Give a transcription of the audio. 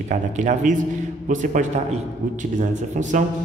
Aquele aviso, você pode estar utilizando essa função.